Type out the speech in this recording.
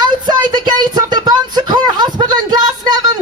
Outside the gates of the Bon Secours Hospital in Glasnevin.